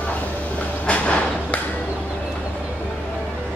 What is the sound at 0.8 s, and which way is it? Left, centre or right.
Train, left.